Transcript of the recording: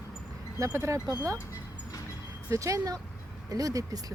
На Петра і Павла, звичайно, люди після.